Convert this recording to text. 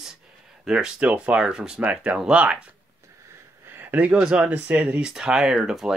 They're still fired from SmackDown Live. And he goes on to say that he's tired of